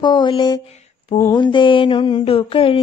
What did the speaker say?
പോലെ പൂന്തേനുണ്ടു.